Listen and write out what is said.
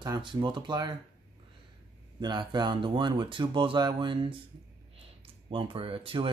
Times 2 multiplier. Then I found the one with 2 bullseye wins, one for a 2x.